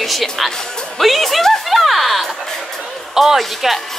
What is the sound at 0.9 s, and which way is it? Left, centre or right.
Music, centre.